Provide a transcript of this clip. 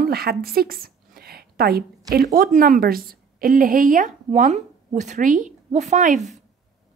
لحد 6. طيب، ال odd numbers اللي هي 1 و 3 و 5.